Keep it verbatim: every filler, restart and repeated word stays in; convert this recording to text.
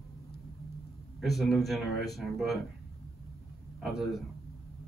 It's a new generation, but I just.